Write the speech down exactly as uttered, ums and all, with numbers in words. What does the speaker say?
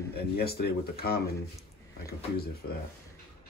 And yesterday with the common, I confused it for that.